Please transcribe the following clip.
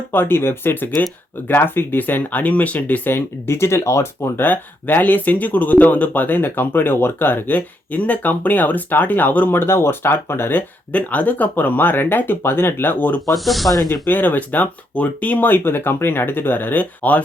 Party வெப்சைட்ஸுக்கு graphic design, animation design, digital arts போன்ற வேலையை செஞ்சு கொடுக்கத்தான் வந்து பார்த்தா இந்த கம்பெனியோட ஒர்க்காக இருக்குது. இந்த கம்பெனி அவர் ஸ்டார்டிங் அவர் மட்டும் தான் ஒரு ஸ்டார்ட் பண்ணுறாரு. தென் அதுக்கப்புறமா 2018 ஒரு 10-15 பேரை வச்சு தான் ஒரு டீமாக இப்போ இந்த கம்பெனி நடத்திட்டு வர்றாரு.